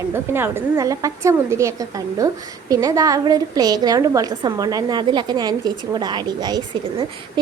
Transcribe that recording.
കണ്ടു. പിന്നെ അവിടുന്ന് നല്ല പച്ച മുന്തിരിയൊക്കെ കണ്ടു. പിന്നെ അതാ അവിടെ ഒരു പ്ലേ ഗ്രൗണ്ട് പോലത്തെ സംഭവം ഉണ്ടായിരുന്നു. അതിലൊക്കെ ഞാനും ചേച്ചിയും കൂടെ ആടി ഗൈസ് ഇരുന്ന്.